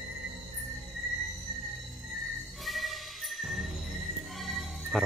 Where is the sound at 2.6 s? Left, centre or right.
Centre.